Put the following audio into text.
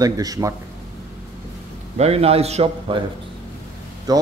Geschmack. Very nice shop. I have.